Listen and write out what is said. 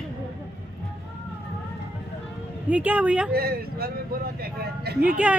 ये क्या है भैया? ये क्या है?